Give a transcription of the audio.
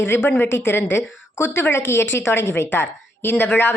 Ribbon வெட்டி திறந்து குத்துவிளக்கு ஏற்றி தொடங்கி வைத்தார். இந்த விழாவில்.